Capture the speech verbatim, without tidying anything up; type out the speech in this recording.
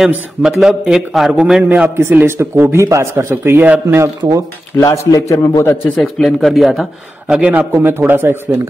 मतलब एक आर्गुमेंट में आप किसी लिस्ट को भी पास कर सकते हो। ये आपने आपको लास्ट लेक्चर में बहुत अच्छे से एक्सप्लेन कर दिया था। अगेन आपको मैं थोड़ा सा एक्सप्लेन।